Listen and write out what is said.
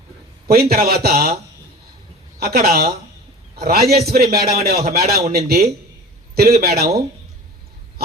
పోయిన తర్వాత అక్కడ రాజేశ్వరి మేడం అనే ఒక మేడం ఉండింది, తెలుగు మేడం.